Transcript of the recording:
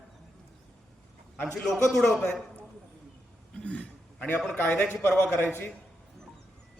आमची लोक तुडवत आहेत आणि आपण कायद्याची पर्वा करायची.